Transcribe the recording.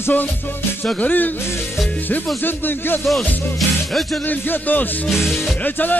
Son Chacarín, 100% inquietos. Échale inquietos. Échale.